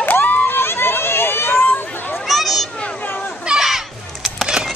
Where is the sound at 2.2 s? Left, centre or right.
Centre.